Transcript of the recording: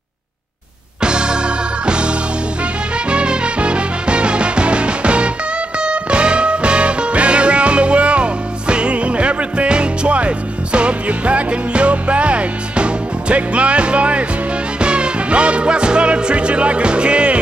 Been around the world, seen everything twice. So if you're packing your bags, take my advice. Northwest gonna treat you like a king.